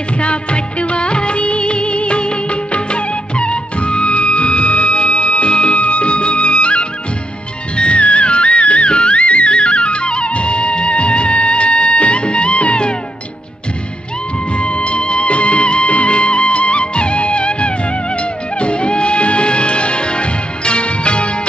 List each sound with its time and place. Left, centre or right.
0.2 s music of bollywood: left
5.8 s music: left
14.6 s music: left